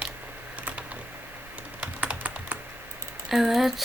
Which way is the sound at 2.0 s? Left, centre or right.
Right.